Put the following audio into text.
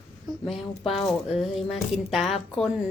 แมวเป้าเอ๋ยมากินตับคน